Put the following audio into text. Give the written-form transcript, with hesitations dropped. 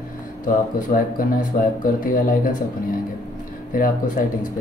तो आपको स्वाइप करना है, स्वाइप करते ही ऑल आइकन्स अपने आएंगे। फिर आपको सेटिंग्स पे।